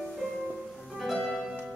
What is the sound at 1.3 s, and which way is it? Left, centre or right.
Music, centre.